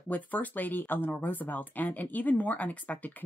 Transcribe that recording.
with First Lady Eleanor Roosevelt and an even more unexpected